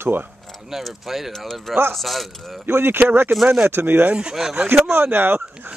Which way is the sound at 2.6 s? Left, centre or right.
Right.